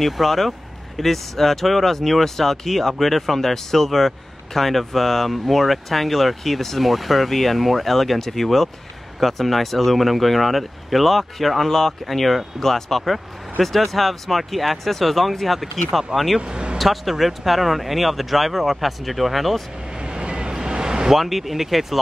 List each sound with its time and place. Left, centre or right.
0.0 s speech: centre
16.3 s speech: right
16.7 s speech: centre
20.0 s vehicle: right
21.2 s speech: centre